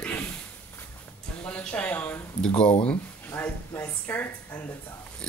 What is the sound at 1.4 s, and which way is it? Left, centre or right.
Speech, centre.